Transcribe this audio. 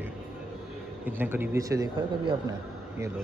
इतने करीबी से देखा है कभी आपने? ये लो।